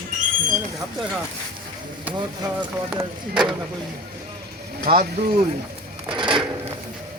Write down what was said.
অনেক হাতে খা ঘর খাওয়া খাওয়া দাওয়া চিন্তা ভাবনা করি। 7-2।